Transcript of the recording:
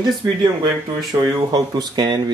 In this video I'm going to show you how to scan with